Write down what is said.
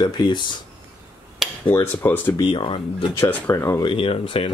That piece where it's supposed to be on the chest print only, you know what I'm saying?